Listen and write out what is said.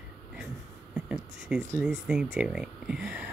She's listening to me.